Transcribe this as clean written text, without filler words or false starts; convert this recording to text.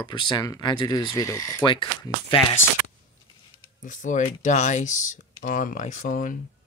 I have to do this video quick and fast before it dies on my phone.